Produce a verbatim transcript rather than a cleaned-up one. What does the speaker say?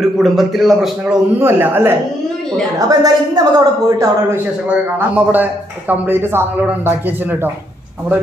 ഒരു കുടുംബത്തിലുള്ള പ്രശ്നങ്ങളോ ഒന്നുമല്ല അല്ലേ? അപ്പൊ എന്തായാലും ഇന്ന് നമുക്ക് അവിടെ പോയിട്ട് അവിടെയുള്ള വിശേഷങ്ങളൊക്കെ കാണാം. നമ്മ അവിടെ കംപ്ലീറ്റ് സാധനങ്ങൾ ഇവിടെ ഉണ്ടാക്കി വെച്ചിട്ടുണ്ട് കേട്ടോ. നമ്മുടെ.